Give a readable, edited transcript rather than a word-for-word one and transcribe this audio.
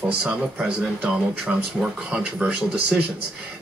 Some of President Donald Trump's more controversial decisions.